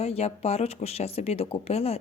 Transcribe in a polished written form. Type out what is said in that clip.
Я парочку ще собі докупила.